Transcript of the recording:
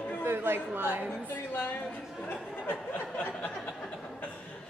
The like lines. Three lines.